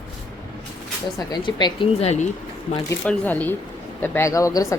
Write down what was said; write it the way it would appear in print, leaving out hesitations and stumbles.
तर सगळ्यांची पॅकिंग झाली, माझी पण झाली. तर बॅगा वगैरे.